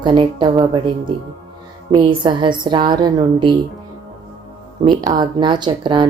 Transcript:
Connect అవ్వబడింది. మీ సహస్రార నుండి మీ ఆజ్ఞాచక్రానికి.